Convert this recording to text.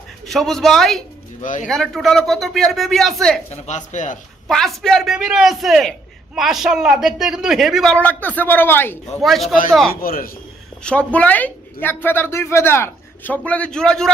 সবুজ ভাই, জি ভাই। এখানে টোটাল কত পেয়ার বেবি আছে? এখানে 5 pair. 5 pair baby রয়েছে মাশাআল্লাহ, দেখতে কিন্তু হেভি ভালো লাগতেছে বড় ভাই। বয়স কত? দুই পরের। সবগুলাই এক ফেদার দুই ফেদার, সবগুলো কি জোড়া জোড়া?